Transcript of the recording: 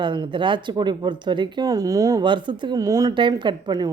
திராட்சை கொடி பொறுத்த வரைக்கும் 3 வருஷத்துக்கு 3 டைம் கட் பண்ணி.